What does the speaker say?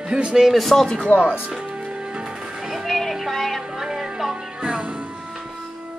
Whose name is Salty Claus. I just made it, Trey. I'm going into Salty's room.